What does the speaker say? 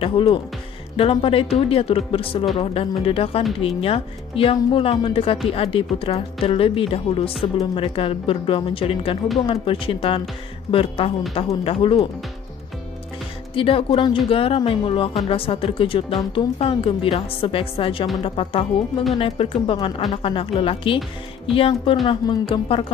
Dahulu. Dalam pada itu, dia turut berseloroh dan mendedahkan dirinya yang mula mendekati Adi Putra terlebih dahulu sebelum mereka berdua menjalinkan hubungan percintaan bertahun-tahun dahulu. Tidak kurang juga ramai meluahkan rasa terkejut dan tumpang gembira sebaik saja mendapat tahu mengenai perkembangan anak-anak lelaki yang pernah menggemparkan.